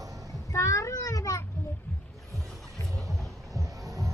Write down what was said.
Car പോണ ബാക്കില്.